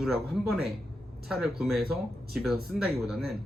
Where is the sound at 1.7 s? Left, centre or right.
Right.